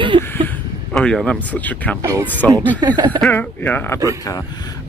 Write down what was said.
Oh yeah, I'm such a camp old sod. Yeah, I don't care.